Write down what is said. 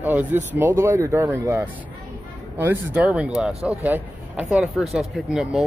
Oh, is this Moldavite or Darwin glass? Oh, this is Darwin glass. Okay. I thought at first I was picking up